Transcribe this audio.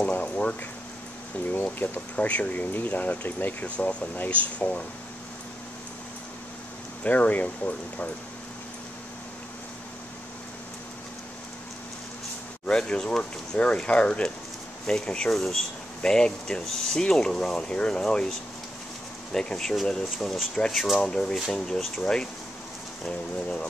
Not work, and you won't get the pressure you need on it to make yourself a nice form. Very important part. Reg has worked very hard at making sure this bag is sealed around here. Now he's making sure that it's going to stretch around everything just right. And then